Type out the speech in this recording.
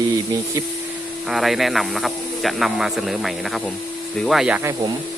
มีคลิป อะไรแนะนำนะครับ จะนำมาเสนอใหม่นะครับผมหรือว่าอยากให้ผม